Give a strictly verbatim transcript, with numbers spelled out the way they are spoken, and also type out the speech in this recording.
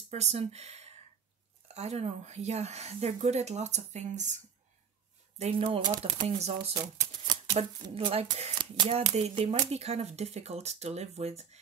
Person, I don't know, yeah, they're good at lots of things. They know a lot of things also. But like, yeah, they, they might be kind of difficult to live with.